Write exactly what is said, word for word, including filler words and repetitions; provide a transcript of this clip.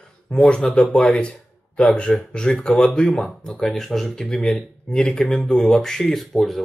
Можно добавить также жидкого дыма, но, конечно, жидкий дым я не рекомендую вообще использовать.